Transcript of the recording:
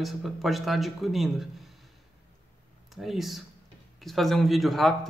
Você pode estar adquirindo. É isso. Quis fazer um vídeo rápido.